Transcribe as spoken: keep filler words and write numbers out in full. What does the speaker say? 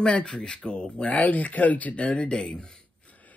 Elementary school, when I was a coach at Notre Dame.